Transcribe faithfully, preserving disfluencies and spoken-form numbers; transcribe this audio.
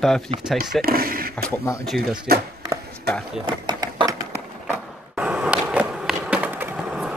Bad if you can taste it. That's what Mountain Dew does to you. It's bad for you.